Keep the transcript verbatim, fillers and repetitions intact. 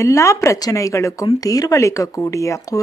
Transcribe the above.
எல்லா பிரச்சனைகளுக்கும் தீர்வளிக்கக்கூடிய.